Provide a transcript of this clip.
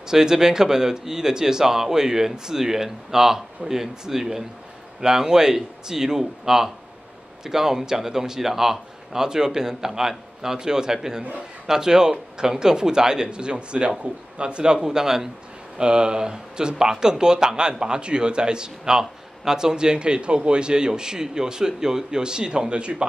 所以这边课本的一一的介绍啊，位元、字元啊，位元、字元、栏位记录啊，就刚刚我们讲的东西了啊，然后最后变成档案，然后最后才变成，那最后可能更复杂一点，就是用资料库。那资料库当然，就是把更多档案把它聚合在一起啊，那中间可以透过一些有序、有顺、有系统的去把。